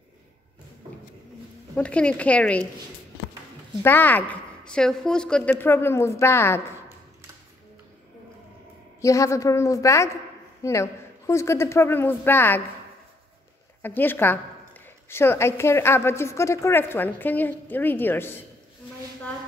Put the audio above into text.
What can you carry? Bag. So who's got the problem with bag? You have a problem with bag? No. Who's got the problem with bag? Agnieszka. Shall I carry? Ah, but you've got a correct one. Can you read yours? My bag.